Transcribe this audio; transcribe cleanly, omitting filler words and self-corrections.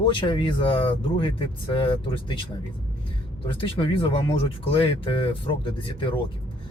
Робоча віза, другий тип — це туристична віза. Туристичну візу вам можуть вклеїти в срок до 10 років.